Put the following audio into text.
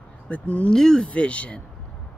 with new vision.